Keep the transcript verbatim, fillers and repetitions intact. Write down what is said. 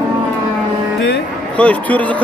Xo'sh, to'rt yuz.